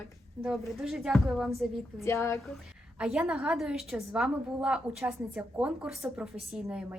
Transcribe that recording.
Добре, дуже дякую вам за відповідь. Дякую. А я нагадую, що з вами була учасниця конкурсу професійної